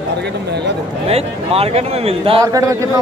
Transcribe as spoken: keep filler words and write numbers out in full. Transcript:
Market में महंगा देता है। नहीं, मार्केट में मिलता है। मार्केट में कितना?